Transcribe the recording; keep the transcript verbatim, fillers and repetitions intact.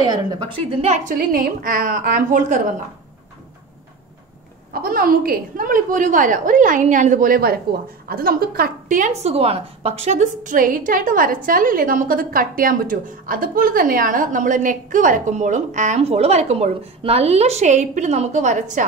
ചെയ്യാറുണ്ട്. പക്ഷെ ഇതിന്റെ actually name arm hole curve എന്നാണ്. അപ്പൊ നമുക്കേ നമ്മളിപ്പോ ഒരു വര, ഒരു ലൈൻ ഞാനിതുപോലെ വരക്കുക, അത് നമുക്ക് കട്ട് ചെയ്യാൻ സുഖമാണ്. പക്ഷെ അത് സ്ട്രെയിറ്റ് ആയിട്ട് വരച്ചാലല്ലേ നമുക്കത് കട്ട് ചെയ്യാൻ പറ്റൂ. അതുപോലെ തന്നെയാണ് നമ്മൾ നെക്ക് വരക്കുമ്പോഴും ആം ഹോൾ വരക്കുമ്പോഴും നല്ല ഷേപ്പിൽ നമുക്ക് വരച്ചാൽ.